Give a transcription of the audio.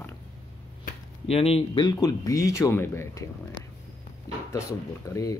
यानी बिल्कुल बीचों में बैठे हुए हैं। तसव्वुर करें।